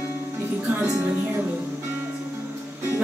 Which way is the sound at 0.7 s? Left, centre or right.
Right.